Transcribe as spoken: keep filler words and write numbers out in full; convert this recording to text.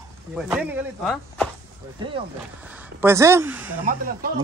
Pues sí, Miguelito. ¿Ah? Pues sí, hombre. Pues sí. Pero mátale al toro.